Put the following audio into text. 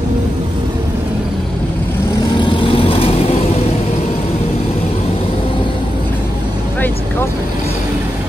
Trains and coffins.